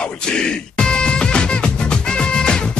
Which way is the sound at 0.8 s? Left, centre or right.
Centre.